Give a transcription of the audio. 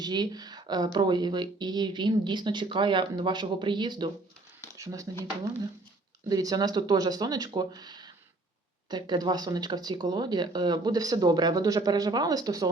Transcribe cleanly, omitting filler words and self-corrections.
Чужі прояви, і він дійсно чекає вашого приїзду. Що у нас на дні колоди? Дивіться, у нас тут теж сонечко. Таке два сонечка в цій колоді. Буде все добре. Ви дуже переживали стосовно.